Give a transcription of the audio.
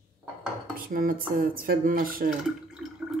باش ما تفيضناش.